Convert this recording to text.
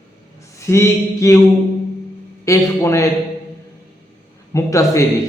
CQF কোণের মুখটা চেয়ে।